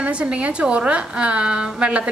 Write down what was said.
എന്ന് വെച്ചിട്ടുണ്ടെങ്കിൽ ചോറ് വെള്ളത്തിൽ.